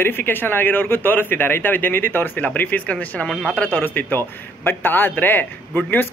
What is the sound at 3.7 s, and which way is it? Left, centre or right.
Speech, left.